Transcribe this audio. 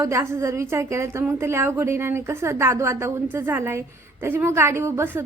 असं जर विचार केला तर मग त्याला अवघड येईल. आणि कसं दादू आता उंच झालाय, त्याच्यामुळे गाडीवर बसत.